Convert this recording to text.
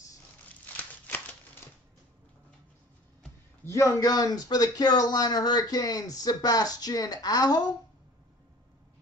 Young Guns for the Carolina Hurricanes, Sebastian Aho.